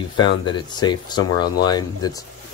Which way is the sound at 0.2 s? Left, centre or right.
Centre.